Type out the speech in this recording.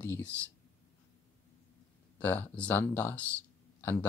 These, the Zandas and the